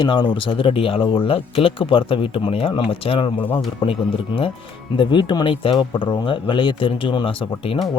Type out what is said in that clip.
400 சதுரடி அளவுள்ள கிழக்கு பார்த்த வீட்டு மனையாக நம்ம சேனல் மூலமாக விற்பனைக்கு வந்திருக்குங்க. இந்த வீட்டு மனை தேவைப்படுறவங்க விலையை தெரிஞ்சுக்கணும்னு ஆசைப்பட்டீங்கன்னா.